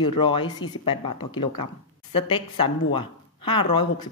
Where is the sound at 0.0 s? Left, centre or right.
Centre.